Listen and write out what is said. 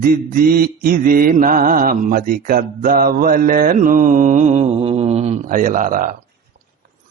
దిద్ది ఇదే నా మది కద్దవలెను. అయ్యలారా.